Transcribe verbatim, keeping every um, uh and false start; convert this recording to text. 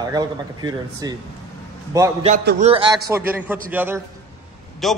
I gotta look at my computer and see. But we got the rear axle getting put together. Double.